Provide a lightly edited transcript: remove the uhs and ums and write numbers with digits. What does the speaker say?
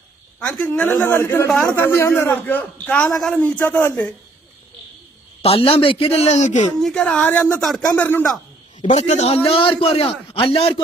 അനക്ക് ഇങ്ങനല്ലേ തല്ലിട്ട് വേറെ തല്ലി ഞാൻ തരാം. കാലാകാലം നീച്ചാത്തതല്ലേ? തല്ലാൻ വെക്കിട്ടല്ലേ നിങ്ങക്ക്. അഞ്ഞിക്കാർ ആരെ അന്ന് തടുക്കാൻ വരുന്നുണ്ടാ? ഇവിടെ എല്ലാവർക്കും അറിയാം, എല്ലാവർക്കും.